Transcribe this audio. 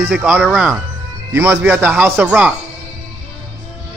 Music all around. You must be at the House of Rock.